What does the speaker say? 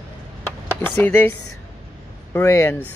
You see this? Brains.